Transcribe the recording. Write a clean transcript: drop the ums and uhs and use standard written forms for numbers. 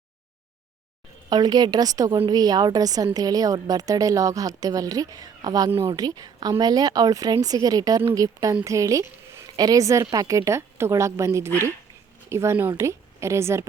ಅವಳಿಗೆ ಡ್ರೆಸ್ ತೊಗೊಂಡ್ವಿ. ಯಾವ ಡ್ರೆಸ್ ಅಂಥೇಳಿ ಅವ್ರ ಬರ್ತಡೇ ಲಾಗ್ ಹಾಕ್ತೇವಲ್ರಿ, ಅವಾಗ ನೋಡ್ರಿ. ಆಮೇಲೆ ಅವಳ ಫ್ರೆಂಡ್ಸಿಗೆ ರಿಟರ್ನ್ ಗಿಫ್ಟ್ ಅಂಥೇಳಿ ಎರೇಸರ್ ಪ್ಯಾಕೆಟ್ ತೊಗೊಳಕ್ಕೆ ಬಂದಿದ್ವಿ ರೀ. ಇವ ನೋಡ್ರಿ ಎರೇಸರ್.